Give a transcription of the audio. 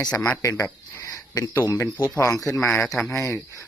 สามารถเป็นแบบ เป็นตุ่มเป็นพุพองขึ้นมาแล้วทำให้